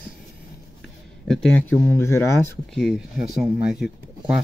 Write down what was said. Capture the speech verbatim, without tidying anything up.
Eu tenho aqui o Mundo Jurássico, que já são mais de quatro.